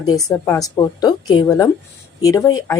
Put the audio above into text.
దేశ పాస్పోర్ట్తో కేవలం 25.